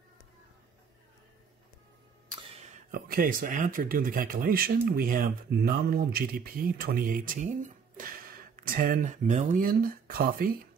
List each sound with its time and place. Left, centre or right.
2.6 s speech: right